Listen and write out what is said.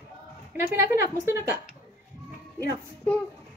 Enough, enough, enough. Musto na ka. Enough.